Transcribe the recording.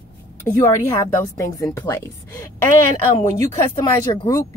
You already have those things in place. And when you customize your group,